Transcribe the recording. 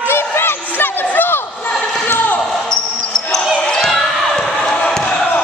Defense, slap the floor!